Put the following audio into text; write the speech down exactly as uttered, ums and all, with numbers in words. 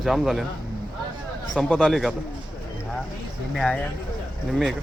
जाम झाले ना? संपत आली का आता? हा, निम्मे आहे. निम्मी आहे का?